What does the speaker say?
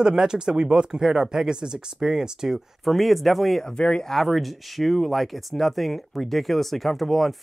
The metrics that we both compared our Pegasus experience to. For me, it's definitely a very average shoe. Like, it's nothing ridiculously comfortable on.